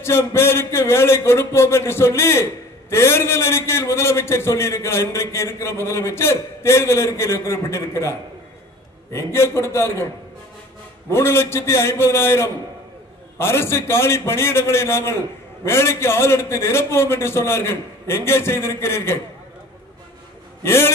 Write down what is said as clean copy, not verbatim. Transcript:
லட்சம் பேருக்கு வேலை கொடுப்போம் என்று சொல்லி தேர்தல் அறிக்கையில் முதலமைச்சர் சொல்லியிருக்கிறார். இன்றைக்கு இருக்கிற முதலமைச்சர் தேர்தல் அறிக்கையில் குறிப்பிட்டிருக்கிறார். எங்கே கொடுத்தார்கள்? 3,50,000 அரசு காலி பணியிடங்களை நாங்கள் வேலைக்கு ஆள் எடுத்து நிரப்புவோம் என்று சொன்னார்கள். எங்கே செய்திருக்கிறீர்கள்? 7.